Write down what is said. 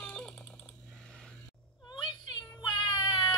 Wishing well.